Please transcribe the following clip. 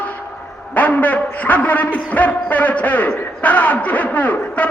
বঙ্গোপসাগরে নিক্ষেপ করেছে। তারা যেহেতু।